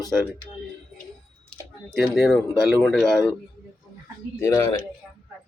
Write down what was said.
వస్తుంది. తిను తిను, డల్లుగుంటే కాదు, తినాలి.